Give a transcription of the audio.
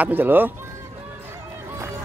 में चलो।